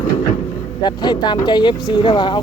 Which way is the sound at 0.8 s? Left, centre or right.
Centre.